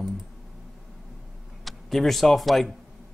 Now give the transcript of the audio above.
Give yourself like